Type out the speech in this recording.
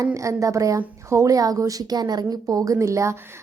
എന്താ പറയുക, ഹോളി ആഘോഷിക്കാൻ ഇറങ്ങി പോകുന്നില്ല.